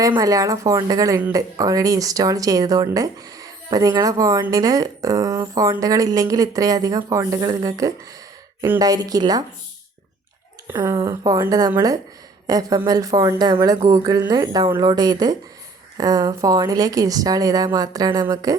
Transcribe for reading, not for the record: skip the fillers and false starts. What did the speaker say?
Malayalam ഫോണ്ടുകളുണ്ട് already install ചെയ്തതുകൊണ്ട്. അപ്പോൾ നിങ്ങളെ ഫോണിൽ ഫോണ്ടുകളില്ലെങ്കിൽ ഇത്രയധികം ഫോണ്ടുകൾ നിങ്ങൾക്ക് ഉണ്ടായിരിക്കില്ല. ഫോണ്ട് നമ്മൾ FML font നമ്മൾ ഗൂഗിളിൽ നിന്ന് ഡൗൺലോഡ് ചെയ്ത് ഫോണിലേക്ക് ഇൻസ്റ്റാൾ ചെയ്താൽ മാത്രമാണ് നമുക്ക്.